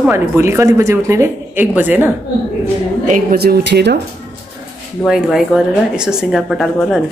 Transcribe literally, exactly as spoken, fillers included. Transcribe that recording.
अनि भोलि कति बजे उठ्ने रे? एक बजे होइन? एक बजे उठेर नुहाइ धुवाइ गरेर यसो सिँगार पटार गरेर अनि।